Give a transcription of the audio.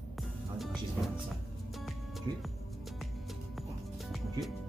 Oh, she's on the side. Okay. Okay.